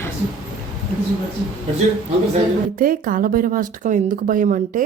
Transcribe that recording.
అయితే కాలభైరవాష్టకం ఎందుకు భయం అంటే,